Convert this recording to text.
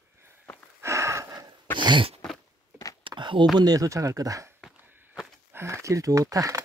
5분 내에 도착할 거다. 아, 길 좋다.